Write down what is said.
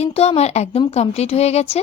কিন্তু আমার একদম কমপ্লিট হয়ে গেছে।